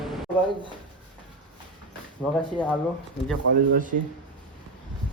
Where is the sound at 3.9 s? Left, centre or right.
Right.